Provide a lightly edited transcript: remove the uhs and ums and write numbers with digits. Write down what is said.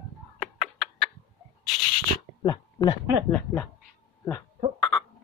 La, la, la, la, la.